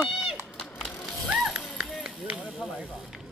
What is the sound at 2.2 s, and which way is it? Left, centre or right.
Speech, right.